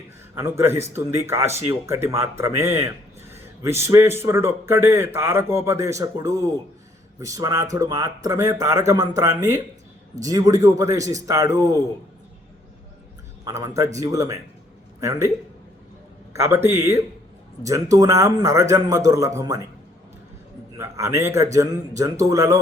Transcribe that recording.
అనుగ్రహిస్తుంది కాశీ ఒక్కటి మాత్రమే. విశ్వేశ్వరుడు ఒక్కడే తారకోపదేశకుడు. విశ్వనాథుడు మాత్రమే తారక మంత్రాన్ని జీవుడికి ఉపదేశిస్తాడు. మనమంతా జీవులమే ఏమండి. కాబట్టి జంతువునాం నరజన్మ దుర్లభం అని అనేక జంతువులలో.